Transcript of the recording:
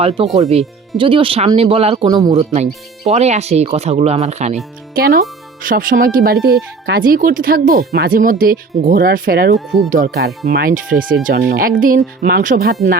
গল্প করবে, যদিও সামনে বলার কোনো মুহূর্ত নাই, পরে আসে এই কথাগুলো আমার কানে। কেন সব সময় কি বাড়িতে কাজই করতে থাকবো? মাঝে মধ্যে ঘোরার ফেরারও খুব দরকার মাইন্ড ফ্রেশের জন্য। একদিন মাংস ভাত না।